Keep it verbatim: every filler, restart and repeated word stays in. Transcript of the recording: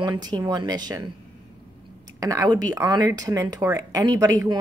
One team, one mission. And I would be honored to mentor anybody who